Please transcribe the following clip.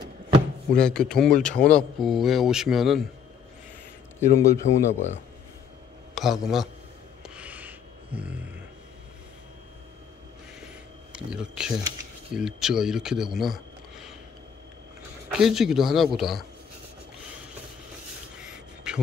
우리 학교 동물자원학부에 오시면은 이런 걸 배우나 봐요. 가금학. 이렇게 일지가 이렇게 되구나. 깨지기도 하나 보다.